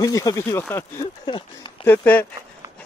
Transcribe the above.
Oynayabilmiyorlar. Pepe.